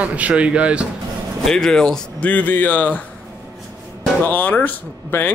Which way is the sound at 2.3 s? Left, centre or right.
Left.